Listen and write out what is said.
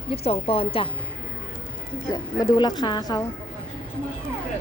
22 ปอนด์จ้ะ เนี่ยมาดูราคาเขา